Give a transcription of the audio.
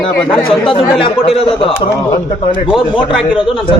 ನನ್ನ ಸ್ವಂತ ದುಡ್ಡಲ್ಲಿ ಹಾಕೊಟ್ಟಿರೋದು ಅದು. ಬೋರ್ ಮೋಟರ್ ಹಾಕಿರೋದು ನನ್ನ.